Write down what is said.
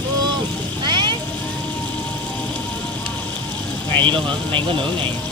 Một ngày luôn hả? Nay có nửa ngày.